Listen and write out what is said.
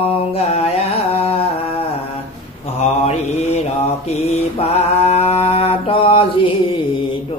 গায়া হৰিৰ কৃপাত যিটো।